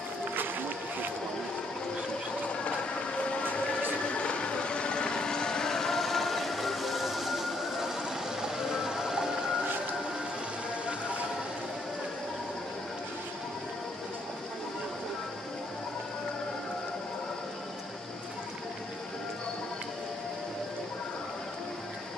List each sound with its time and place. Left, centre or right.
0.4 s run: right
4.1 s vehicle: left; by 9.6 s centre